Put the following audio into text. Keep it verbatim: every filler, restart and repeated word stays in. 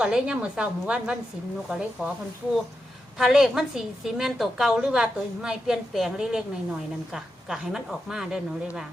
ก็เลยยามมื้อเช้ามื้อวันวันศีลหนูก็เลยขอเพิ่นปู่ถ้าเลขมันสิสิแม่นตัวเก่าหรือว่าตัวใหม่เปลี่ยนแปลงเล็กๆน้อยๆนั่นก็ก็ให้มันออกมาเด้อหนูเลยว่า